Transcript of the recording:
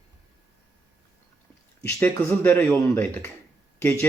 İşte Kızıldere yolundaydık. Gece.